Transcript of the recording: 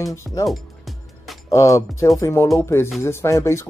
No. Teofimo Lopez, is his fan base